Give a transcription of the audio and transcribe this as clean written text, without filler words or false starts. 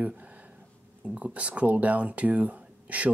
Scroll down to show.